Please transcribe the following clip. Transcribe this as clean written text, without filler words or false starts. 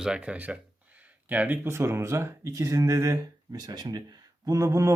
Arkadaşlar. Geldik bu sorumuza. İkisinde de mesela şimdi bununla bunun.